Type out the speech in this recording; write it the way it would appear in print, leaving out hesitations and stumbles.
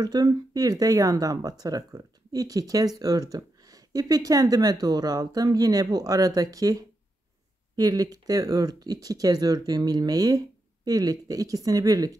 Ördüm. Bir de yandan batarak ördüm. İki kez ördüm. İpi kendime doğru aldım. Yine bu aradaki birlikte iki kez ördüğüm ilmeği birlikte, ikisini birlikte.